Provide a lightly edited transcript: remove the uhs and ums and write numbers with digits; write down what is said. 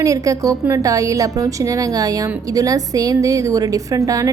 இருக்க coconut oil அப்புறம் சின்ன வெங்காயம் இதெல்லாம் சேர்ந்து இது ஒரு டிஃப்ரெண்ட்டான